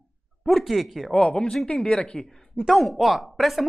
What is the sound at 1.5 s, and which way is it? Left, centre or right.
Speech, centre.